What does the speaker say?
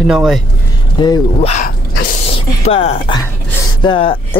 ພີ່ນ້ອງເອີຍ ເອີ ວ້າ ປ້າ